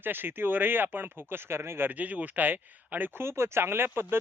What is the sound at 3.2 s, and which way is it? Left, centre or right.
Speech, right.